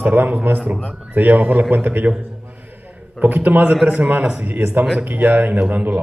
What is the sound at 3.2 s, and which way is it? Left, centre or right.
A man's voice, right.